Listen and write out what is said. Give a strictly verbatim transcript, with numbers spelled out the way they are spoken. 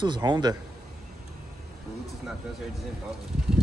Honda. Lotus Natan zero dezenove.